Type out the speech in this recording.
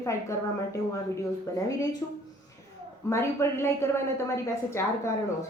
કરવા માટે હું આ વિડીયોઝ બનાવી રહી છું. મારી ઉપર રિલાય કરવાના તમારી પાસે ચાર કારણો.